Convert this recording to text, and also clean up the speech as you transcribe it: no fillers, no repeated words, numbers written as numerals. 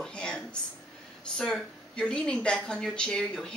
Hands. So you're leaning back on your chair, your